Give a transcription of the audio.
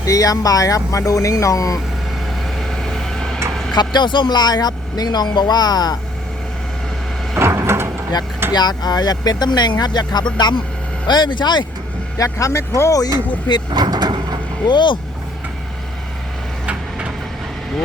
ดียามบ่ายครับ มาดูนิ้งนอง ขับเจ้าส้มลายครับ นิ้งนองบอกว่า อยากเปลี่ยนตำแหน่งครับ อยากขับรถดำเอ้ย ไม่ใช่ อยากขับแมคโครอีพูดผิด โอ้